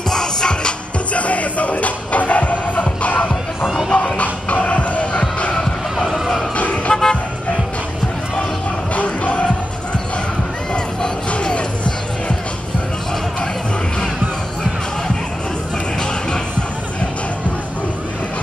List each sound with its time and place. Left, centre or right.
0.1 s music: centre
1.1 s music: left
5.9 s a sound: centre
6.5 s vehicle: left
6.9 s vehicle: centre
8.9 s music: left
11.2 s music: left